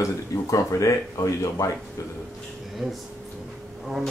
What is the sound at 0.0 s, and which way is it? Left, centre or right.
Speech, left.